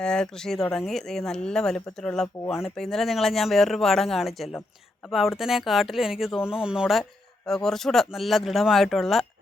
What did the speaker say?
കൃഷി തുടങ്ങി. ഈ നല്ല വലുപ്പത്തിലുള്ള പൂവാണ്. ഇപ്പോൾ ഇന്നലെ നിങ്ങളെ ഞാൻ വേറൊരു പാടം കാണിച്ചല്ലോ. അപ്പോൾ അവിടുത്തെ കാട്ടിലും എനിക്ക് തോന്നുന്നു ഒന്നുകൂടെ കുറച്ചുകൂടെ നല്ല ദൃഢമായിട്ടുള്ള.